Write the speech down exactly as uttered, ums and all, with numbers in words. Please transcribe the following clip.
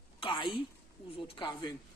Cair, os outros ficavam vendo.